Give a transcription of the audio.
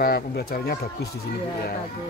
Pembelajarannya bagus di sini, Bu ya. Bagus.